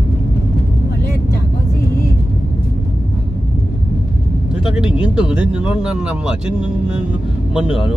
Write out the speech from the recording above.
Mà lên chả có gì. Thế ta cái đỉnh Yên Tử lên nó nằm ở trên một nửa.